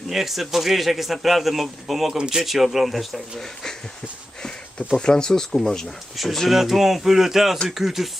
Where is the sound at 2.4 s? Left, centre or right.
Centre.